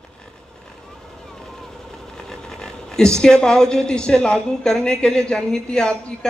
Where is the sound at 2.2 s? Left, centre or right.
Centre.